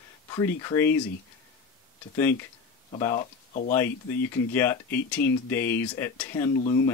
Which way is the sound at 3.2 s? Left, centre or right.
Left.